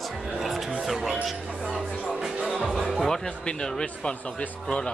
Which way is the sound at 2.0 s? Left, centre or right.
Centre.